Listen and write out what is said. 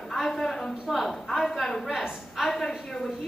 I've got to unplug. I've got to rest. I've got to hear what he